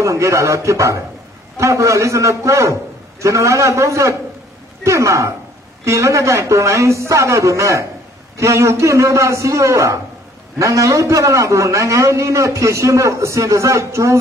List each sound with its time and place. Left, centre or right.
0.0 s a man's voice: right